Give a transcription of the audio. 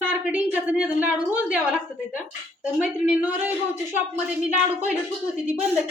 सारखं डिंकाचं ह्याचं लाडू रोज द्यावं लागतं तिथं. तर मैत्रिणींनो, रविभाऊच्या शॉपमध्ये मी लाडू पहिले ठेवत होती, ती बंद.